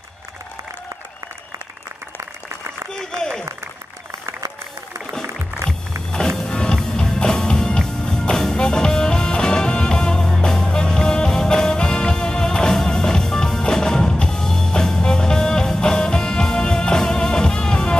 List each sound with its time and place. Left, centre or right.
2.9 s applause: centre
6.1 s music: centre